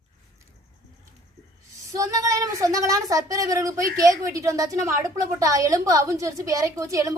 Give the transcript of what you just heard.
சொந்தங்களே, நம்ம சொந்தங்களான சர்க்கரை வீரர்களுக்கு போய் கேக் வெட்டிட்டு வந்தாச்சு. நம்ம அடுப்புல போட்ட எலும்பு அவிஞ்சிருச்சு. இப்போ இறக்கி வச்சு எலும்பு.